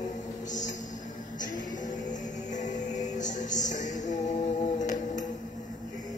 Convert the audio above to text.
Diz o Senhor.